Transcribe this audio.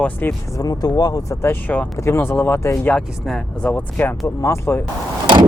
Слід звернути увагу, це те, що потрібно заливати якісне заводське масло.